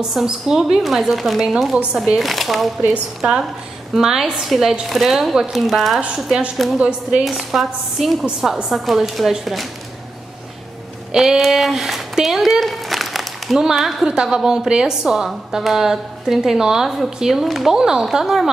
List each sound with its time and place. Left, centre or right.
0.0 s speech: centre
3.2 s a woman's voice: centre
6.8 s a woman's voice: centre
7.2 s speech: centre
11.1 s a woman's voice: centre